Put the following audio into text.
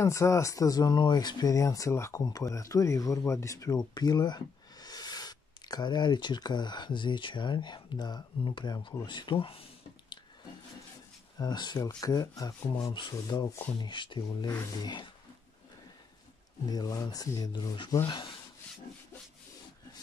Astăzi o nouă experiență la cumpărături. E vorba despre o pilă care are circa 10 ani, dar nu prea am folosit-o. Astfel că acum am să o dau cu niște ulei de lanț de drujbă.